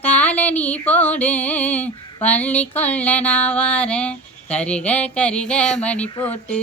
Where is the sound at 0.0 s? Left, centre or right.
Centre.